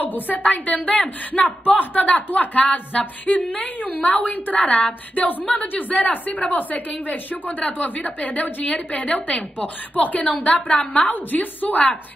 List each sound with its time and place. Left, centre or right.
0.0 s a woman's voice: left
10.5 s a woman's voice: left
10.9 s a woman's voice: left